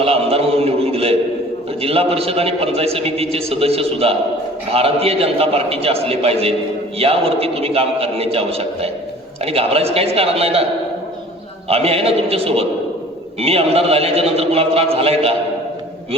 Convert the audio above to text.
मला आमदार म्हणून निवडून दिलंय, तर जिल्हा परिषद आणि पंचायत समितीचे सदस्य सुद्धा भारतीय जनता पार्टीचे असले पाहिजेत. यावरती तुम्ही काम करण्याची आवश्यकता आहे आणि घाबरायचं काहीच कारण नाही ना. आम्ही आहे ना तुमच्यासोबत. मी आमदार झाल्याच्या नंतर कुणाला त्रास झालाय का?